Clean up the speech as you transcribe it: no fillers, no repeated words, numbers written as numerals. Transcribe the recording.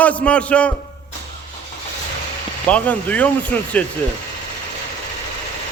Bas marşa. Bakın, duyuyor musun sesi?